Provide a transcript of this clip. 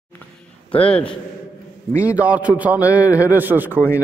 Տէր, մի դարձուցաներ յերեսս քո։